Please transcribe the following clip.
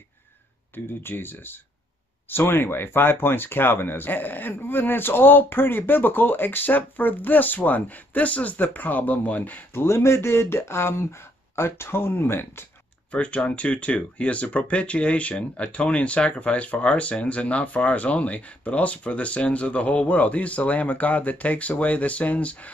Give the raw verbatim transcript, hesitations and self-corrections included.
Due to Jesus. So anyway, five points Calvinism. And, and it's all pretty biblical except for this one. This is the problem one. Limited um, atonement. First John two two, He is the propitiation, atoning sacrifice for our sins, and not for ours only, but also for the sins of the whole world. He's the Lamb of God that takes away the sins